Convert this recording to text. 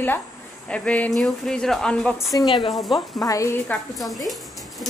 ଏବେ new ଫ୍ରିଜ୍ର unboxing ଏବେ ହେବ, ଭାଇ କାଟୁଛନ୍ତି।